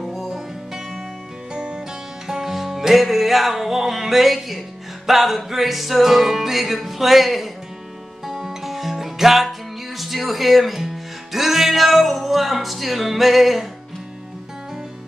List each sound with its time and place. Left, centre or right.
0.0 s music: centre
2.2 s music: centre